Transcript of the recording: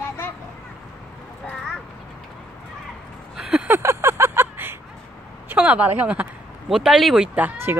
형아 봐라, 형아. 못 달리고 있다, 지금.